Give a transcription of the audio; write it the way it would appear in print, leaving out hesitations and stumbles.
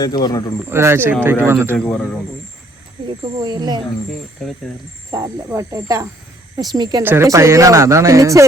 പറഞ്ഞിട്ടുണ്ട്. ഒരാഴ്ചത്തേക്ക് വന്നിട്ടുണ്ട്. പറഞ്ഞിട്ടുണ്ട്. ഇതൊക്കെ പോയല്ലേ? സാരില്ല, പോട്ടെ ട്ടാ, വിഷമിക്കണ്ട. ചെറിയ പയ്യനാണ്, അതാണ്. പിന്നെ.